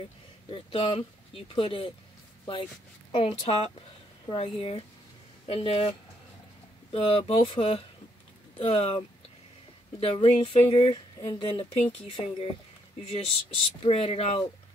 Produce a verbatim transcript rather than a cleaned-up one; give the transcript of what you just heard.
Your thumb, you put it like on top right here, and then uh, both uh, uh, the ring finger and then the pinky finger, you just spread it out.